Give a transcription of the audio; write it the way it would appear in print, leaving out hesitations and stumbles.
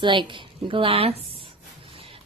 Like glass.